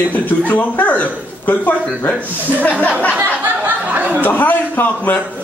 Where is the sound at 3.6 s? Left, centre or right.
Right.